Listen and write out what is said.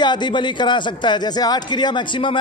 आदि बलि करा सकता है। जैसे 8 क्रिया मैक्सिमम है।